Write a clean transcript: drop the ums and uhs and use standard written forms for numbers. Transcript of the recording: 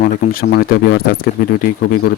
আলাইকুম সম্মানিত ভিউয়ার্স, আজকের ভিডিওটি খুবই গুরুত্বপূর্ণ।